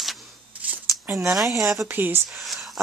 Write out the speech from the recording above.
And then I have a piece